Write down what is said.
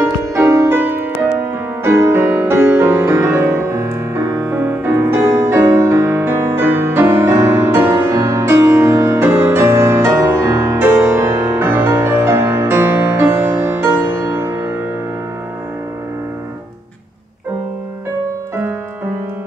(no speech)